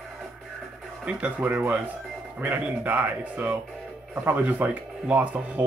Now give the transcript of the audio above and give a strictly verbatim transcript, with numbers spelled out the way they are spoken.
I think that's what it was. I mean, I didn't die, so I probably just like lost a whole.